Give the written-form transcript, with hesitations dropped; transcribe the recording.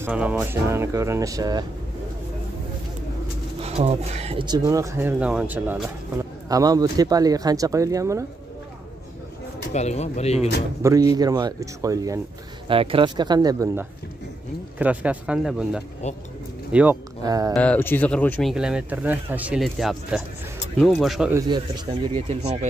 Mana mashinani ko'rinishi. Xo'p, ichi buni qayerdan ochiladi? Mana bu tepaligi qancha qo'yilgan buni? Tepaligimi? 1.20. 1.23 qo'yilgan. Kraska qanday bunda? Kraskasi qanday bunda? Oq. Yo'q, 343 ming kilometrni tashkil etyapti. Ну, boshqa o'zgartirishdan bu yerga telefon.